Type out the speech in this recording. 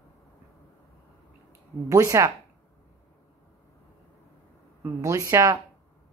Буся. Буся.